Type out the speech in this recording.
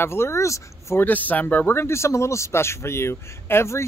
Travelers for December. We're going to do something a little special for you. Every